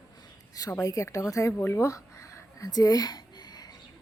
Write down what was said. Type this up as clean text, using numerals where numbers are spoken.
সবাইকে একটা কথাই বলবো যে।